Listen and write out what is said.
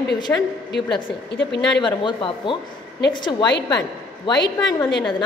Division டியூப்ளெக்ஸிங். இதை பின்னாடி வரும்போது பார்ப்போம். Next wide band. Wide band வந்து என்னதுன்னா